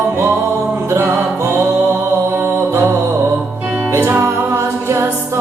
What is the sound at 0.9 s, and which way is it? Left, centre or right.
Music, right.